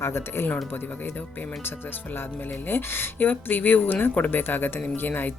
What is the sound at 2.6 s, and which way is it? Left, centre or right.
Speech, left.